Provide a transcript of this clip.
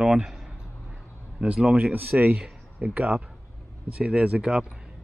On, and as long as you can see the gap, you can see there's a gap.